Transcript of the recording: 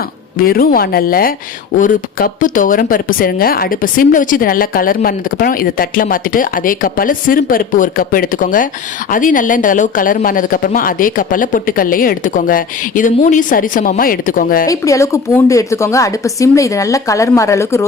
வெறும் வானல்ல ஒரு கப்பு துவரம் பருப்பு சேருங்க. அடுப்பு சிம்ல வச்சு இது நல்லா கலர் மாறினதுக்கு அப்புறம் இதை தட்டில் மாற்றிட்டு அதே கப்பால் சிறு பருப்பு ஒரு கப்பு எடுத்துக்கோங்க. அதையும் நல்லா இந்த அளவு கலர் மாறினதுக்கு அப்புறமா அதே கப்பால பொட்டுக்கல்லையும் எடுத்துக்கோங்க. இது மூணையும் சரிசமமாக எடுத்துக்கோங்க. இப்படி அளவுக்கு பூண்டு எடுத்துக்கோங்க. அடுப்பு சிம்ல இது நல்லா கலர் மாற அளவுக்கு.